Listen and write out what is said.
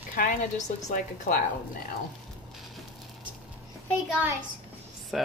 Kind of just looks like a cloud now. Hey guys. So.